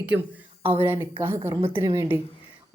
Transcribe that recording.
അവരാ നിക്കാഹ് കർമ്മത്തിന് വേണ്ടി.